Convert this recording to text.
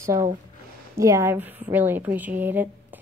So, yeah, I really appreciate it.